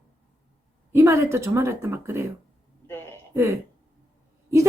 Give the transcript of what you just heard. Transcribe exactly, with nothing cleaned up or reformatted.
이 말했다 저 말했다 막 그래요. 네. 예. 이